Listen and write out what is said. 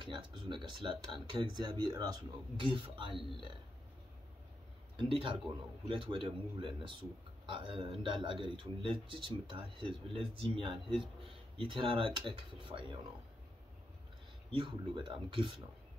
ምክንያት ብዙ ነገር ስላጣን ከእግዚአብሔር ራሱ ነው ግፍ አለ። እንዴት አድርጎ ነው ሁለት ወደብ ሙሉ ለነሱ እንዳለ አገሪቱን ለዚች የምታህል ህዝብ ለዚህም ያህል ህዝብ የተራራቀ ክፍልፋይ ነው። ይህ ሁሉ በጣም ግፍ ነው።